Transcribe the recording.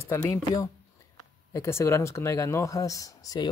Está limpio. Hay que asegurarnos que no hayan hojas. Si hay